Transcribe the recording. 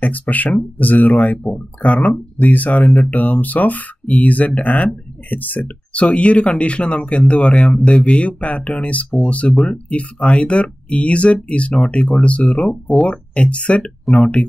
Expression zero ആയി പോകും. കാരണം these are in the terms of E z and H z. So ഈ ഒരു കണ്ടീഷനിൽ നമുക്ക് എന്ത് പറയാം? The wave pattern is possible if either E z is not equal to 0 or H z not equal.